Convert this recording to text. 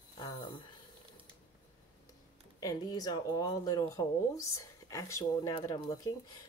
And these are all little holes, actual, now that I'm looking.